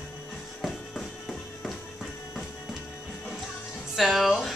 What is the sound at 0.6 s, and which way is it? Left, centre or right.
Music, centre.